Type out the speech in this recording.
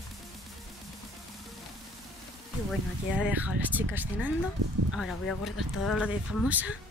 Y bueno, ya he dejado a las chicas cenando. Ahora voy a guardar todo lo de Famosa.